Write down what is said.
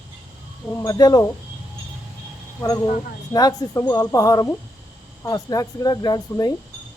మధ్యలో మనకు స్నాక్స్ ఇస్తాము, అల్పాహారము. ఆ స్నాక్స్ కూడా గ్రాంట్స్ ఉన్నాయి.